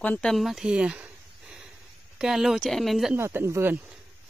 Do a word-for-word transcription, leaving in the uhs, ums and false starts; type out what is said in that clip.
Quan tâm thì cứ alo cho em, em dẫn vào tận vườn.